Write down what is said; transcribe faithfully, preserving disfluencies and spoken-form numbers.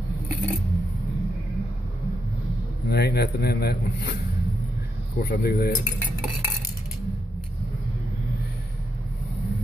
And there ain't nothing in that one. Of course I knew that.